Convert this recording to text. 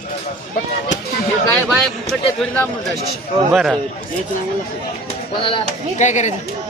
काय बाय थोडी लांब. बरं. कोणाला काय करायचं?